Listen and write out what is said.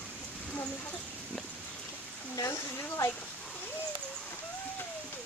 Mommy, have it. No, because you're like.